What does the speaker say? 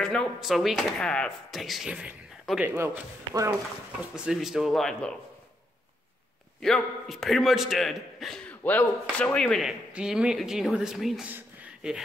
Note so we can have Thanksgiving. Okay, well, let's see if he's still alive though. Yep, he's pretty much dead. Well, so wait a minute. Do you know what this means? Yeah.